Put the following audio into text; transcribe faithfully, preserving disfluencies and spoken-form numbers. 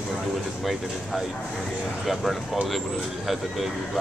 Going to do with his length and his height, and then you got Brandon Paul able to has the ability to block.